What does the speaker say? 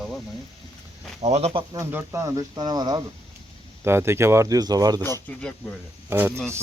Var mı? Havada patlayan 4 tane 5 tane var abi. Daha teke var diyorsa vardır. Baktıracak böyle. Evet. Bundan.